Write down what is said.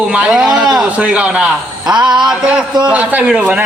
मालेगावना तो सोयगावना. हा, तोच तो. तो असा व्हिडिओ बना.